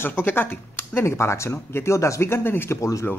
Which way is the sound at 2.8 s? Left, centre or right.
Left.